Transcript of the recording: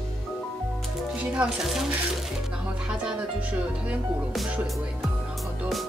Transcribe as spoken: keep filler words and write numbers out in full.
这是一套小香水，然后他家的就是它有点古龙水的味道，然后都。